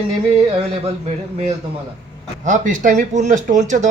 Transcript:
नेहमी अवेलेबल मिळेल तुम्हाला. हा फिश टँक मी पूर्ण स्टोनच्या.